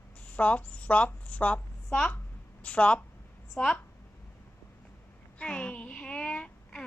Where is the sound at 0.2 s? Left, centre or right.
Left.